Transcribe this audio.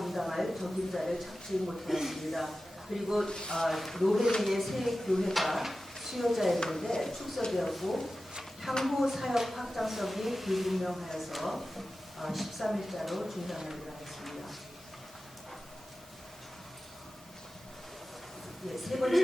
담당할 적임자를 찾지 못하였습니다. 그리고 노회리의 새 교회가 수요자였는데 축소되었고 향후 사역 확장성이 불분명하여서 13일자로 중단하기로 하였습니다. 예, 세 번째.